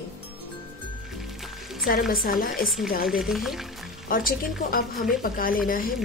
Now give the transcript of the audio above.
सारा मसाला इसमें डाल देते हैं और चिकन को अब हमें पका लेना है।